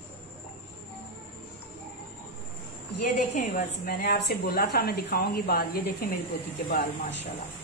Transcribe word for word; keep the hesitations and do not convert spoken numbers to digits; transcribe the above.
ये देखें व्यूअर्स, मैंने आपसे बोला था मैं दिखाऊंगी बाल। ये देखें मेरी पोती के बाल माशाल्लाह।